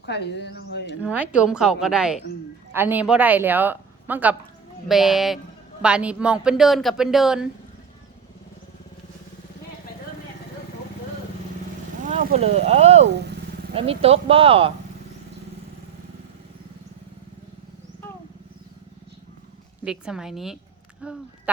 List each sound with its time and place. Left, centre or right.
0.0 s speech: left
1.0 s speech: centre
12.0 s speech: right
19.8 s speech: centre